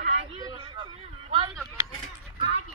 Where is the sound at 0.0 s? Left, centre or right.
Centre.